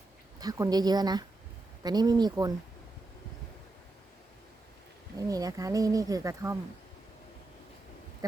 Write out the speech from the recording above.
ถ้าคนเยอะๆนะ แต่นี่ไม่มีคน ไม่มีนะคะ นี่คือกระท่อม